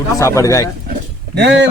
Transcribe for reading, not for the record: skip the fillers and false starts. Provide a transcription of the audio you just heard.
சாப்பாடு காய்.